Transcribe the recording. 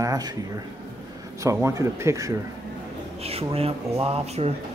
Last year. So I want you to picture shrimp, lobster.